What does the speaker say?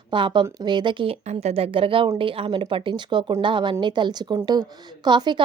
పాపం వేదకి అంత దగ్గరగా ఉండి ఆమెను పట్టించుకోకుండా అవన్నీ తలుచుకుంటూ కాఫీ.